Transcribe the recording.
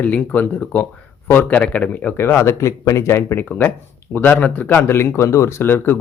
Link வந்து இருக்கும், 4 care academy, ஓகேவா? அதை கிளிக் பண்ணி ஜாயின் பண்ணிக்கோங்க. உதாரணத்திற்கு அந்த லிங்க் வந்து ஒரு சிலருக்கு